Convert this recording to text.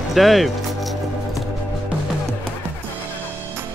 Dave.